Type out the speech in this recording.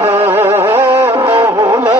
(no speech)